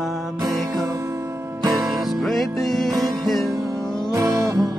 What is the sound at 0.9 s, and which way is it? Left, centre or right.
Music, right.